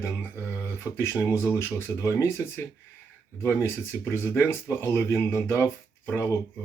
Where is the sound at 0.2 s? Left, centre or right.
Left.